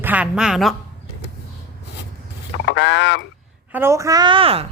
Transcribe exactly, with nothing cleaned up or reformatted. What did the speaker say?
ผ่านมาเนาะ ครับ ฮัลโหลค่ะ